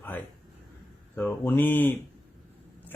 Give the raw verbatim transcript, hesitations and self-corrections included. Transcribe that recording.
ভাই। তো উনি।